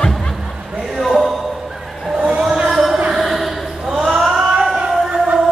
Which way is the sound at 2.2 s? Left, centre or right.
Right.